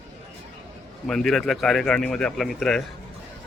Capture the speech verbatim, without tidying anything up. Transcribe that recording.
मंदिरातल्या कार्यकारिणीमध्ये आपला मित्र आहे.